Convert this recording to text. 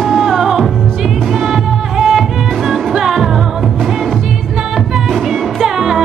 She got her head in the clouds and she's not backing down.